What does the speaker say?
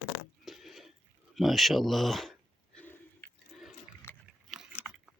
Maşallah.